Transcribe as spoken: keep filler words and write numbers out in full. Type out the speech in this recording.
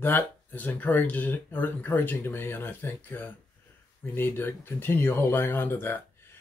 That is encouraging, encouraging to me, and I think uh, we need to continue holding on to that.